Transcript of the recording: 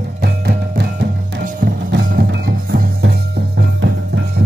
(no speech)